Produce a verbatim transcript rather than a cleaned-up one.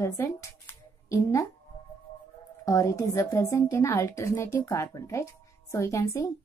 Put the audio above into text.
Present in a, or it is present in alternative carbon, right? So you can see.